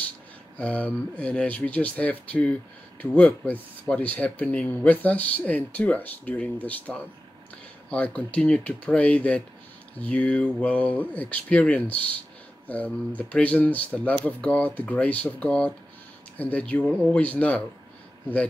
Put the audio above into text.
And as we just have to work with what is happening with us and to us during this time. I continue to pray that you will experience the presence, the love of God, the grace of God, and that you will always know that